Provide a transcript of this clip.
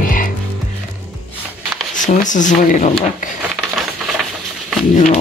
So this is the way it'll look when you roll.